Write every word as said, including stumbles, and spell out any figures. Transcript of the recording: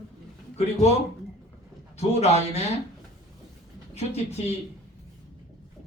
그리고 두 라인의 QTT.